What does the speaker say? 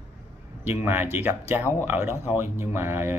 Nhưng mà chỉ gặp cháu ở đó thôi, nhưng mà.